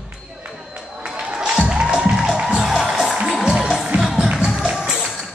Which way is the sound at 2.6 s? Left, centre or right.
Centre.